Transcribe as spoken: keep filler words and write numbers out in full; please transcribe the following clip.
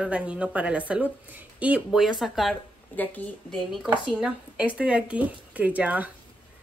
Dañino para la salud. Y voy a sacar de aquí de mi cocina este de aquí que ya.